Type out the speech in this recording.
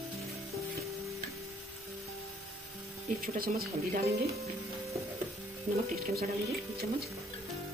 1 छोटा चम्मच हल्दी डालेंगे। नमक टेस्ट के अनुसार डालेंगे 1 चम्मच।